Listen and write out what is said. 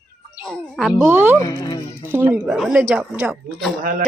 আব্বু বলে যাও যাও।